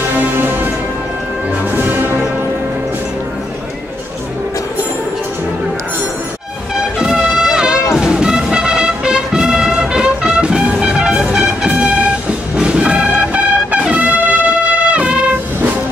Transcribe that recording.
(no speech)